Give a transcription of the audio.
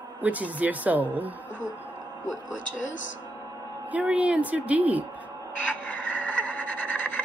Which is your soul. Which is? You're in too deep.